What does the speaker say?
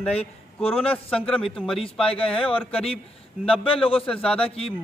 नए कोरोना संक्रमित मरीज पाए गए हैं और करीब 90 लोगों से ज्यादा की।